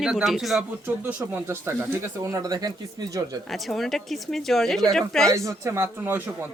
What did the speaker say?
এটার দাম ছিল আপু 1450 টাকা, ঠিক আছে? ওনাটা দেখেন কিসমিস জর্জেট। আচ্ছা, ওনাটা কিসমিস জর্জেট, এটা প্রাইস হচ্ছে মাত্র 950।